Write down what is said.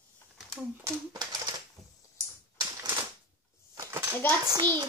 Ragazzi,